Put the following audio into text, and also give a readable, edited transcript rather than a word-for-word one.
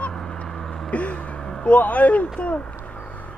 Boah, Alter!